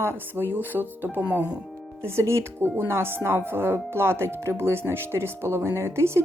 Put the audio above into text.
Свою соцдопомогу. Злітку у нас СНАВ платить приблизно 4,5 тисячі.